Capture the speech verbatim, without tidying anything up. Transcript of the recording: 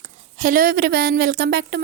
Hello everyone, welcome back to.